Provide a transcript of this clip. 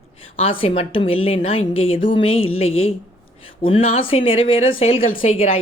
ஆசை மட்டும் இல்லைன்னா இங்கே எதுவுமே இல்லையே. உன் ஆசை நிறைவேற செயல்கள் செய்கிறாய்.